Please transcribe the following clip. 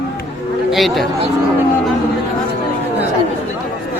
এইটা।